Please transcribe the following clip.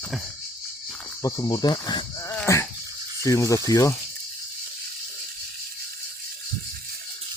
Bakın burada suyumuz akıyor.